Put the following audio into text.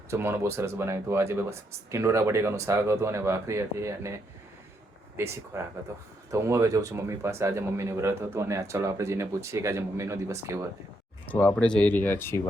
જમવાનું બહુ સરસ બનાવ્યું હતું આજે. બસ ટિંડોરા બટેકાનું શાક હતું અને ભાખરી હતી અને દેશી ખોરાક હતો. તો હું હવે જાઉં છું મમ્મી પાસે. આજે મમ્મીને વ્રત હતું અને ચલો આપણે જઈને પૂછીએ કે આજે મમ્મીનો દિવસ કેવો હતો. તો આપણે જઈ રહ્યા છીએ.